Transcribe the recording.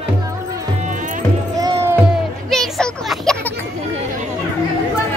Biksu.